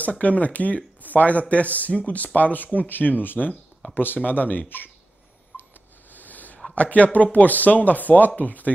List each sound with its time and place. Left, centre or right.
0.0 s speech: left
5.5 s a sound: left
6.7 s speech: left